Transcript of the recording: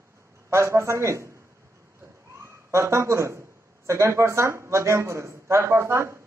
First person means प्रथम पुरुष, second person मध्यम पुरुष, थर्ड पर्सन।